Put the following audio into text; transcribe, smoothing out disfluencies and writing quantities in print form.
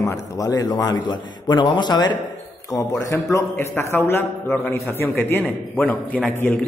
Marzo, ¿vale? Es lo más habitual. Bueno, vamos a ver como por ejemplo esta jaula, la organización que tiene. Bueno, tiene aquí el